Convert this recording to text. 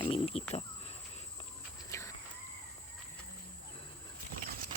Namin dito.